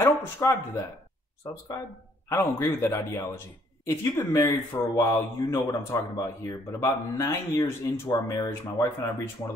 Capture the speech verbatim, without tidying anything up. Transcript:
I don't prescribe to that. Subscribe? I don't agree with that ideology. If you've been married for a while, you know what I'm talking about here. But about nine years into our marriage, my wife and I reached one of